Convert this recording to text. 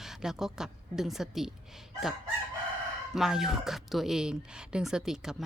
แล้วก็กลับดึงสติกลับ มาอยู่กับตัวเอง ดึงสติกลับมา